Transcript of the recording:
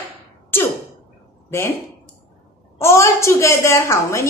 2. Then all together how many